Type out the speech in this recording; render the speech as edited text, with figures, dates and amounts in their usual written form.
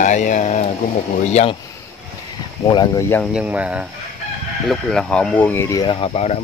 Lại của một người dân, mua lại người dân, nhưng mà lúc là họ mua nghĩa địa họ bảo đảm.